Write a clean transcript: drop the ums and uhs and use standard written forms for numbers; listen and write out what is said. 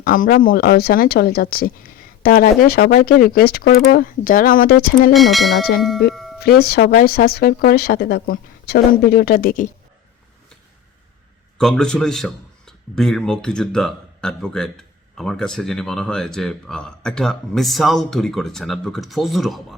আমরা মূল আলোচনায় চলে যাচ্ছি। তার আগে সবাইকে রিকোয়েস্ট করব, যারা আমাদের চ্যানেলে নতুন আছেন প্লিজ সবাই সাবস্ক্রাইব করে সাথে থাকুন। চলুন ভিডিওটা দেখি। কংগ্রেচুলেশন বীর মুক্তিযোদ্ধা অ্যাডভোকেট, আমার কাছে যিনি মনে হয় যে একটা মিসাল তৈরি করেছেন, অ্যাডভোকেট ফজলুর রহমান।